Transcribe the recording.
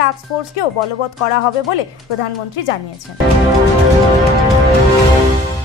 Task ফোর্সকেও বলবৎ করা হবে বলে প্রধানমন্ত্রী জানিয়েছেন।